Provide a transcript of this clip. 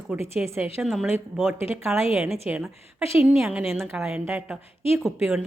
കുടിച്ചതിന് ശേഷം നമ്മൾ ഈ ബോട്ടിൽ കളയുകയാണ് ചെയ്യണം. പക്ഷേ ഇനി അങ്ങനെയൊന്നും കളയണ്ട കേട്ടോ. ഈ കുപ്പി കൊണ്ട്.